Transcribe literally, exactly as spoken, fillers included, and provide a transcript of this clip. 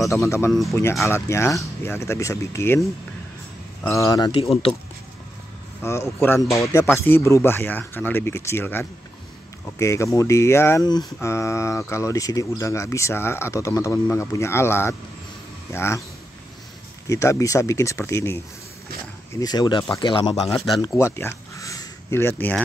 Kalau teman-teman punya alatnya ya, kita bisa bikin. E, nanti untuk e, ukuran bautnya pasti berubah ya, karena lebih kecil kan. Oke, kemudian e, kalau di sini udah nggak bisa atau teman-teman memang nggak punya alat ya, kita bisa bikin seperti ini ya. Ini saya udah pakai lama banget dan kuat ya. Ini lihat nih ya.